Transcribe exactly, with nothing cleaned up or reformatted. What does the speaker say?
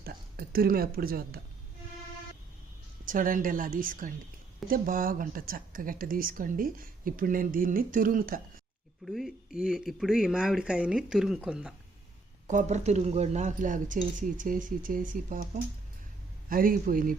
తురిమేప్పుడు చూద్దాం. చూడండి, ఇలా తీసుకోండి అయితే బాగుంటుంది. చక్కగా తీసుకోండి. ఇప్పుడు నేను దీన్ని తురుముతా. ఇప్పుడు ఈ ఇప్పుడు ఈ మామిడికాయని తురుముకుందాం. కొబ్బరి తురుము కూడా నాకులాగా చేసి చేసి చేసి పాపం అరిగిపోయింది.